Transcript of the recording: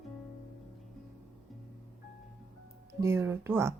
리을도.